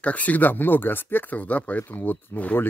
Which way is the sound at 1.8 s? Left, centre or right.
Left.